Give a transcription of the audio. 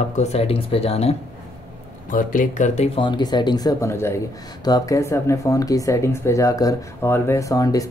आपको सेटिंग्स पे जाना है और क्लिक करते ही फ़ोन की सेटिंग्स ओपन हो जाएगी। तो आप कैसे अपने फ़ोन की सेटिंग्स पे जाकर ऑलवेज ऑन।